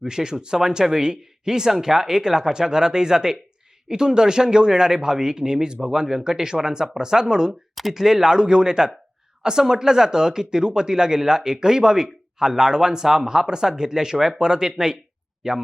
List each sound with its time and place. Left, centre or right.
0.0 s speech: centre
7.8 s speech: centre